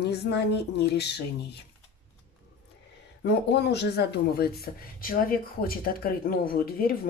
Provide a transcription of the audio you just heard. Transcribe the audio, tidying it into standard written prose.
Ни знаний, ни решений. Но он уже задумывается. Человек хочет открыть новую дверь в